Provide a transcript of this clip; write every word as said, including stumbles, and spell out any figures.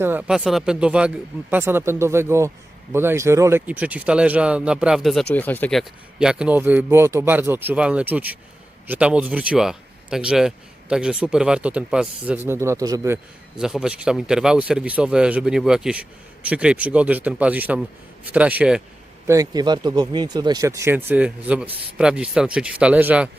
Pasa, napędowego, pasa napędowego, bodajże rolek i przeciwtalerza, naprawdę zaczął jechać tak jak, jak nowy. Było to bardzo odczuwalne, czuć, że ta moc wróciła. Także, także super, warto ten pas ze względu na to, żeby zachować jakieś tam interwały serwisowe, żeby nie było jakiejś przykrej przygody, że ten pas gdzieś tam w trasie pęknie. Warto go wymienić co dwadzieścia tysięcy, sprawdzić stan przeciwtalerza.